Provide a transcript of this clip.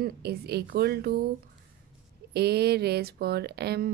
Is equal to a raised power m.